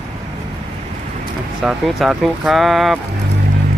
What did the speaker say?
สาธุสาธุครับ